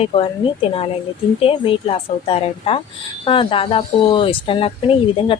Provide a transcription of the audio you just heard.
కూరని తినాలండి. తింటే వెయిట్ లాస్ అవుతారంట. దాదాపు ఇష్టం లేకపోయినా ఈ విధంగా.